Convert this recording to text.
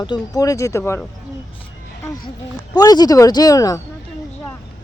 তুমি পড়ে যেতে পারো, পড়ে যেতে পারো, যেও না।